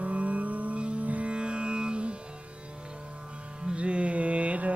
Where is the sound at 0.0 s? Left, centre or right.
Right.